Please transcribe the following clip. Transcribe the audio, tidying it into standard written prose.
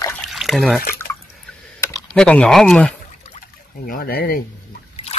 Đây nè bạn. Mấy con nhỏ mà. Con nhỏ để đi.